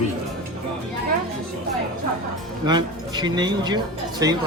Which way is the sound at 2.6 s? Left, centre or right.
Centre.